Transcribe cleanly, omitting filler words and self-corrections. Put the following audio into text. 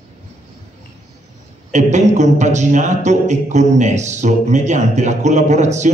È ben compaginato e connesso mediante la collaborazione.